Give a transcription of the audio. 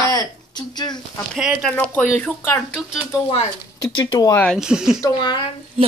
쭉쭉 폐에다 넣고 이거 효과를 쭉쭉 동안. 쭉쭉 동안. 동안.